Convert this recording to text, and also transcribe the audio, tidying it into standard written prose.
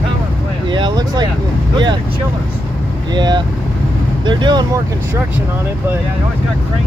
Power plant. Yeah, it looks like those are the chillers. Yeah. They're doing more construction on it, but yeah, they always got cranes.